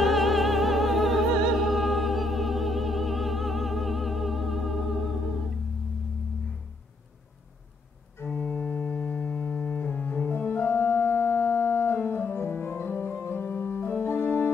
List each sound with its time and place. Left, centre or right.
0.0 s music: centre
8.4 s music: left
10.3 s organ: left